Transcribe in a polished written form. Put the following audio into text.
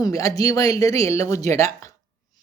ಆ ಜೀವ ಇಲ್ಲದಿದ್ರೆ ಎಲ್ಲವೂ ಜಡ.